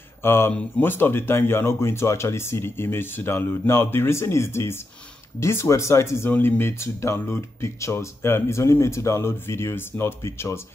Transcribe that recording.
Most of the time you are not going to actually see the image to download. Now, the reason is this. This website is only made to download pictures, is only made to download videos, not pictures.